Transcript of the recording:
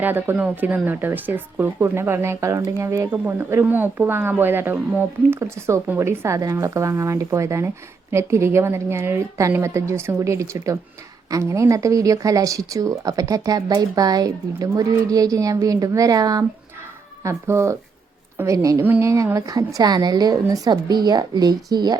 അതൊക്കെ നോക്കി നിന്നു കേട്ടോ. പക്ഷേ സ്കൂളിൽ കൂടനെ പറഞ്ഞേക്കാളുകൊണ്ട് ഞാൻ വേഗം പോന്നു. ഒരു മോപ്പ് വാങ്ങാൻ പോയതാട്ടോ. മോപ്പും കുറച്ച് സോപ്പും പൊടി സാധനങ്ങളൊക്കെ വാങ്ങാൻ വേണ്ടി പോയതാണ്. പിന്നെ തിരികെ വന്നിട്ട് ഞാനൊരു തണ്ണിമത്തൻ ജ്യൂസും കൂടി അടിച്ചിട്ടോ. അങ്ങനെ ഇന്നത്തെ വീഡിയോ കലാശിച്ചു. അപ്പോൾ ടാറ്റാ, ബൈ ബൈ. വീണ്ടും ഒരു വീഡിയോ ആയിട്ട് ഞാൻ വീണ്ടും വരാം. അപ്പോൾ വരുന്നതിന് മുന്നേ ഞങ്ങൾ ചാനൽ ഒന്ന് സബ് ചെയ്യുക, ലൈക്ക് ചെയ്യുക.